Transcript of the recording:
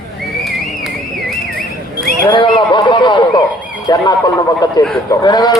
వెనగల్ల ఒక చేతితో చెన్నాకొలను ఒక చేతితో. వెనగల్ల.